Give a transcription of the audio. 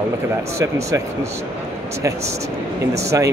Look at that, 7 seconds test in the same.